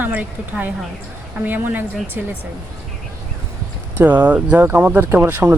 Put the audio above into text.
আমার একটু ঠাঁই হয়। আমি এমন একজন ছেলে চাই। তো যাই হোক, আমাদের ক্যামেরার সামনে।